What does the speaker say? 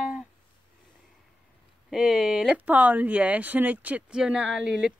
E le foglie sono eccezionali, le